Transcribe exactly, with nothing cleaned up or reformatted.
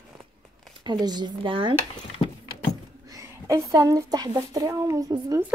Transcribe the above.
هذا الجزدان. هسه بنفتح دفتري.